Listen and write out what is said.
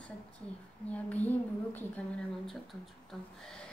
Sa ti nejak hýbu ruky, kameraman, čo to?